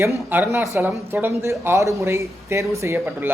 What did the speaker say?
M. Arunachalam தொடர்ந்து 6 முறை தேர்வு செய்யப்பட்டுள்ளார்.